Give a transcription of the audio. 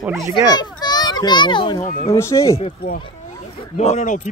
What did you get? Okay, we're going home. Let me see. No, no, no. Keep.